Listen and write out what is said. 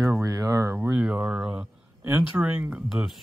Here we are. We are entering the